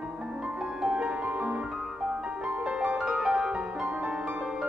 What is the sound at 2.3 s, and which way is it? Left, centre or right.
Music, right.